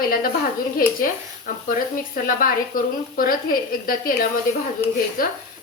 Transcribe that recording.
पहिल्यांदा भाजून घ्यायचे आणि परत मिक्सरला बारीक करून परत हे एकदा तेलामध्ये भाजून घ्यायचं.